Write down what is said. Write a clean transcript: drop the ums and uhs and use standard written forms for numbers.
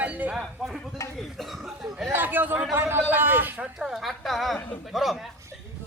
হ্যাঁ, পরের প্রতিযোগী। কেউ যেন পায় না। 7টা, হ্যাঁ, ধরো।